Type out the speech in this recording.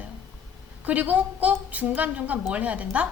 그리고 꼭 중간중간 뭘 해야 된다?